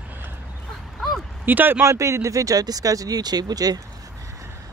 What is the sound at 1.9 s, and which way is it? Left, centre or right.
Speech, right.